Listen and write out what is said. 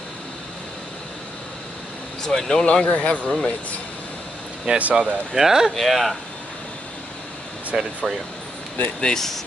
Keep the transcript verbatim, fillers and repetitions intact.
So I no longer have roommates. Yeah, I saw that. Yeah? Yeah. Excited for you. They, they.